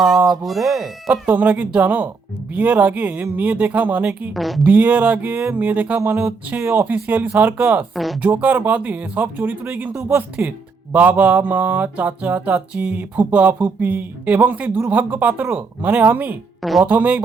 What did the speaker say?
বাবুরে, তা তোমরা কি জানো বিয়ের আগে মেয়ে দেখা মানে কি? বিয়ের আগে মেয়ে দেখা মানে হচ্ছে অফিসিয়ালি সার্কাস। জোকার বাদে সব চরিত্রই কিন্তু উপস্থিত। বাবা মা, চাচা চাচি, ফুপা ফুপি এবং সেই দুর্ভাগ্য পাত্র মানে আমি। প্রথমেই।